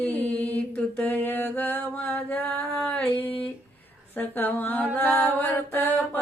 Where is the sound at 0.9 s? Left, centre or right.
Left.